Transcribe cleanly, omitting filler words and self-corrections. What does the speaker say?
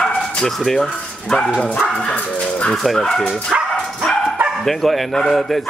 Yesterday, not this one. Inside, okay. Then got another, that's